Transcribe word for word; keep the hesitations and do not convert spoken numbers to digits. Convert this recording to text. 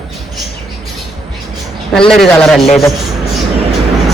നല്ലൊരു കളറല്ലേ ഇത്?